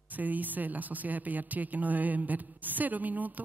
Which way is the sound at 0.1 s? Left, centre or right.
Right.